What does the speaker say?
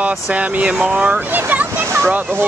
Sammy and Mark brought the whole